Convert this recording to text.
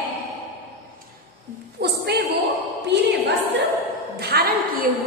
उस पे वो पीले वस्त्र धारण किए हुए।